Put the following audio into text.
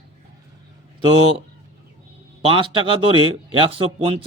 তো 5 টাকা দরে 150।